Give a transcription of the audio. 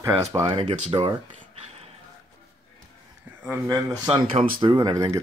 Pass by and it gets dark. And then the sun comes through and everything gets